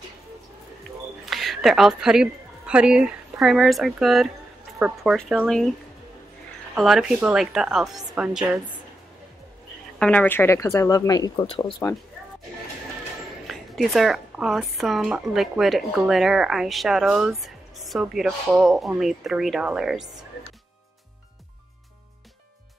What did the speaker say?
Their e.l.f. Putty primers are good for pore filling. A lot of people like the e.l.f. sponges. I've never tried it because I love my EcoTools one. These are awesome liquid glitter eyeshadows. So beautiful, only $3.